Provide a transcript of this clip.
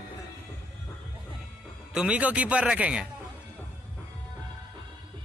तुम ही को कीपर रखेंगे।